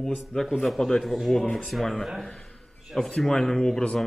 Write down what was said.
Область, да, куда подать воду максимально оптимальным образом.